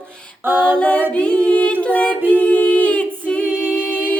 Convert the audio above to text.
а лебідь лебідці.